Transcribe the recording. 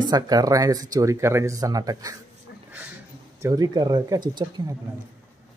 ऐसा कर रहे हैं जैसे चोरी कर रहे हैं, जैसे सन्नाटक चोरी कर रहे हो क्या? चुपचाप क्यों है इतना?